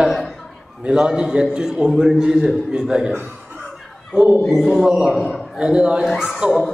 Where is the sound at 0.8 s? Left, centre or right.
Centre.